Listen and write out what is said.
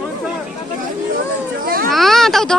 ହଁ, ତାକୁ।